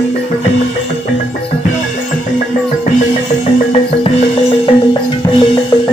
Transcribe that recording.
(no speech)